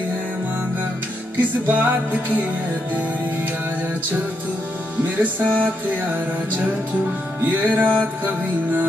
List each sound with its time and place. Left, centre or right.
1.7 s music: right
5.0 s music: right
7.4 s music: right